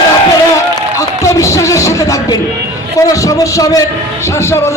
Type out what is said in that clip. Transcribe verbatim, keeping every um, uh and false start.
আপনারা আত্মবিশ্বাসের সাথে থাকবেন, কোনো সমস্যা হবে শার্শা।